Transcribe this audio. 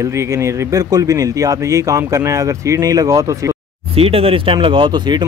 हिल रही है कि नहीं हिल रही, बिल्कुल भी नहीं हिलती। आपने यही काम करना है। अगर सीट नहीं लगाओ तो सीट अगर इस टाइम लगाओ तो सीट।